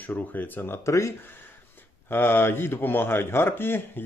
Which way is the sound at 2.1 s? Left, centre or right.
Left.